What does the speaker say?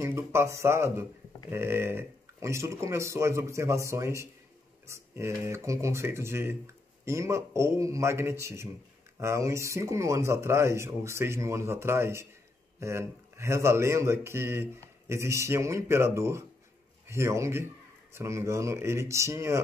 Do passado, onde tudo começou as observações com o conceito de ímã ou magnetismo. Há uns 5 mil anos atrás, ou 6 mil anos atrás, reza a lenda que existia um imperador, Ryong, se não me engano, ele tinha